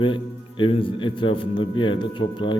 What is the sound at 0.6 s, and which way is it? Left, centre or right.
Speech, left.